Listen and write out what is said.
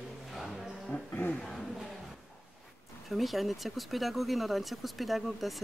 Für mich eine Zirkuspädagogin oder ein Zirkuspädagog, das